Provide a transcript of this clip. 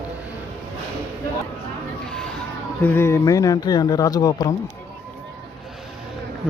ఇది main entry అండి, రాజగోపురం.